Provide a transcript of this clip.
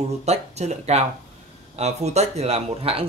Furutech chất lượng cao. Furutech thì là một hãng.